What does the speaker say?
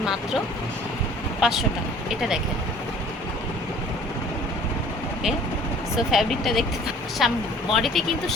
মাত্র 500 টাকা। এটা দেখেন, ওকে, সো ফ্যাব্রিকটা দেখতে বডিতে কিন্তু।